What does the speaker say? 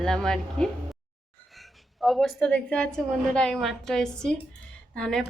আর কি অবস্থা দেখতে পাচ্ছ বন্ধুরা, এই মাত্র এসেছি ধানের।